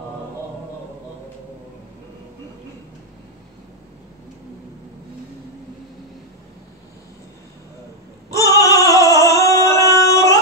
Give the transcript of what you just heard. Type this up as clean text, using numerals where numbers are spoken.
قال.